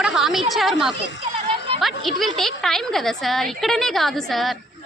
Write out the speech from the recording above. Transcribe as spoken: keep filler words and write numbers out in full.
హామీ ఇచ్చారు మాకు. But it will take time కదా సార్. ఇక్కడనే కాదు సార్.